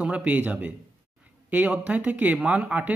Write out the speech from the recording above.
তোমরা পেয়ে যাবে। এই অধ্যায় থেকে মান 8-এর।